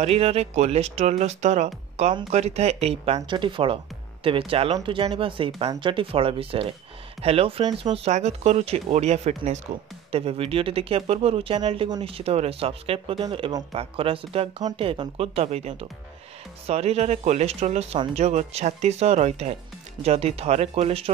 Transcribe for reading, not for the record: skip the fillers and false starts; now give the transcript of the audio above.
ଶରୀରରେ କୋଲେଷ୍ଟ୍ରଲର ସ୍ତର କମ୍ କରିଥାଏ ଏହି 5ଟି ଫଳ। ତେବେ ଚାଲନ୍ତୁ ଜାଣିବା ସେହି 5ଟି ଫଳ ବିଷୟରେ। ହ୍ୟାଲୋ ଫ୍ରେଣ୍ଡସ୍, ମୁଁ ସ୍ୱାଗତ କରୁଛି ଓଡ଼ିଆ ଫିଟନେସ୍କୁ। ତେବେ ଭିଡ଼ିଓଟି ଦେଖିବା ପୂର୍ବରୁ ଚ୍ୟାନେଲଟିକୁ ନିଶ୍ଚିତ ଭାବରେ ସବସ୍କ୍ରାଇବ୍ କରିଦିଅନ୍ତୁ ଏବଂ ପାଖରେ ଆସୁଥିବା ଘଣ୍ଟି ଆଇକନ୍କୁ ଦବାଇ ଦିଅନ୍ତୁ। ଶରୀରରେ କୋଲେଷ୍ଟ୍ରଲର ସଂଯୋଗ ଛାତି ସହ ରହିଥାଏ। ଯଦି ଥରେ କୋଲେଷ୍ଟ୍ରଲ